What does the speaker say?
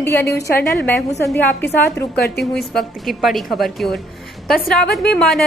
India news channel, मैं हूं संध्या आपके साथ। रुक करती हूं इस वक्त की बड़ी खबर की ओर। कसरावद में मां